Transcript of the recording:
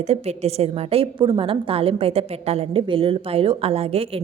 అయితే పెట్టేసేదన్నమాట. ఇప్పుడు మనం తాలింపు అయితే పెట్టాలండి. వెల్లుల్లిపాయలు అలాగే.